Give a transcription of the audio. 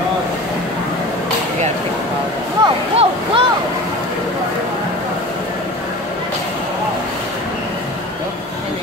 You gotta pick the ball up. Whoa, whoa, whoa!